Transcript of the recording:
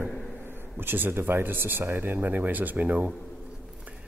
Which is a divided society in many ways, as we know.